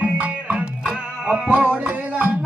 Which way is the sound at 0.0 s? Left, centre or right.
Right.